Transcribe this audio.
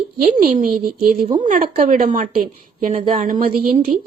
என்னை மீறி எதுவும் நடக்க விட மாட்டேன். எனது அனுமதியின்றி.